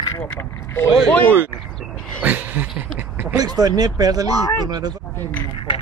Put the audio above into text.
Oi! Oliko toi neppeässä liikkunut edes?